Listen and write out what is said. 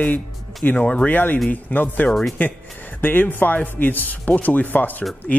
You know, in reality, not theory, the M5 is supposed to be faster.